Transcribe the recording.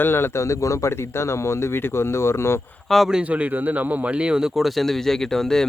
நலத்தை வந்து குணப்படுத்திட்டு தான் நம்ம வந்து வீட்டுக்கு வந்து வரணும் அப்படின்னு சொல்லிட்டு வந்து நம்ம மல்லியை வந்து கூட சேர்ந்து விஜய் கிட்ட வந்து.